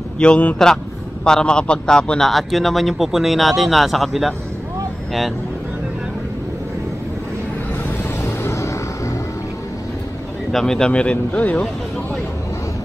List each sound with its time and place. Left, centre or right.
0.2 s a man's voice: centre
2.2 s speech: centre
8.3 s vehicle: left
10.5 s a man's voice: centre
10.9 s speech: centre